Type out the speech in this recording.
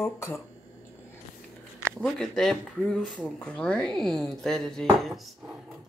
Cup. Look at that beautiful green that it is.